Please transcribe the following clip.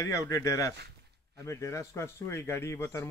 ଆଉ ଗୋଟେ ଡେରାସ। ଆମେ ଡେରାସକୁ ଆସିଛୁ। ଏଇ ଗାଡ଼ି ବର୍ତ୍ତମାନ।